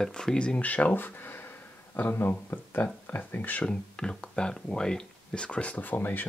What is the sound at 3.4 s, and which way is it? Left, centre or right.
Speech, left.